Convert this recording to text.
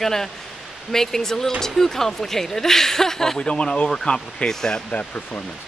Gonna make things a little too complicated. Well, we don't want to overcomplicate that performance.